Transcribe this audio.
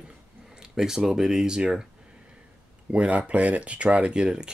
Makes it a little bit easier when I plan it to try to get it a